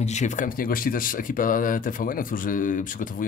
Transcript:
Dzisiaj w Kępnie gości też ekipa TVN, którzy przygotowują